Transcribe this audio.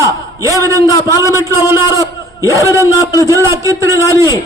ఏ విధంగా పార్లమెంట్ లో ఉన్నారు, ఏ విధంగా మన జిల్లా కీర్తిని గాని.